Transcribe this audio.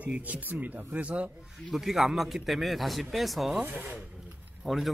되게 깊습니다. 그래서 높이가 안 맞기 때문에 다시 빼서 어느 정도.